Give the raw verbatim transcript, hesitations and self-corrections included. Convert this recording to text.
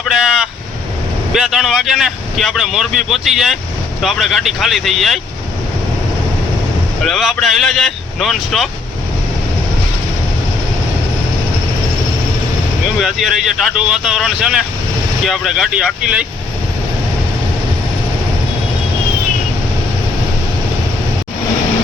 આપણે બે ત્રણ વાગે ને કે આપણે મોરબી પહોંચી જાય તો આપણે ગાડી ખાલી થઈ જાય. એટલે હવે આપણે હાલ્યા જાય નોન સ્ટોપ. કેમ કે અત્યારે જે ટાઢું વાતાવરણ છે ને કે આપણે ગાડી હાકી લઈ.